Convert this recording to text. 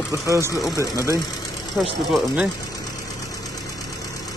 The first little bit, maybe. Press the button there.